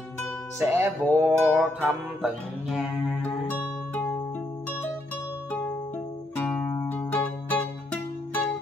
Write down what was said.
sẽ vô thăm từng nhà.